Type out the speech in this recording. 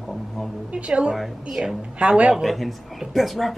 I'm humble. You chilling? Quiet, chilling. However, I'm the best rapper.